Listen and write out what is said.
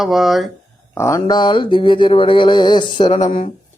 ఆండాళ్ దివ్య తిరువడిగలే శరణం.